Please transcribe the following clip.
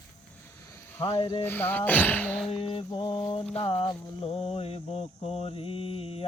হায় রে নাম লইব নাম লইব করিয়া।